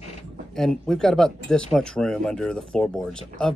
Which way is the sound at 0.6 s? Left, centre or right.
Centre.